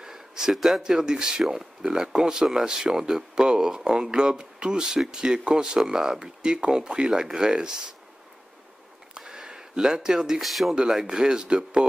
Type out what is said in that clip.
Cette interdiction de la consommation de porc englobe tout ce qui est consommable, y compris la graisse. L'interdiction de la graisse de porc.